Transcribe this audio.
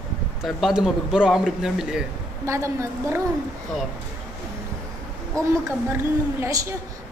طيب بعد ما بيكبروا يا عمرو بنعمل إيه؟ بعد ما يكبروا آه. هم كبر لهم العشة.